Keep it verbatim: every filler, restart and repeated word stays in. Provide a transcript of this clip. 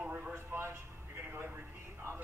Reverse punch. You're gonna go ahead and repeat on the